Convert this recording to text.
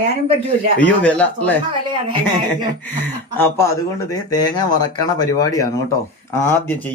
പറ്റൂല. അയ്യോ വില അല്ലേ? അപ്പൊ അതുകൊണ്ട് തേങ്ങ വറക്കണ പരിപാടിയാണ് കേട്ടോ ആദ്യം.